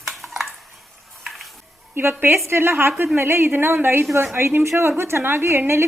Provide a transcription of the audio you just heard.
ಇವಾಗ ಪೇಸ್ಟ್ ಎಲ್ಲ ಹಾಕಿದ್ಮೇಲೆ ಇದನ್ನ ಒಂದು 5 ನಿಮಿಷವರೆಗೂ ಚೆನ್ನಾಗಿ ಎಣ್ಣೆಲಿ.